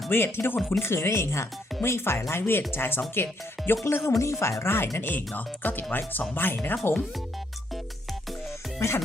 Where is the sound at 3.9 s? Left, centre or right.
Left.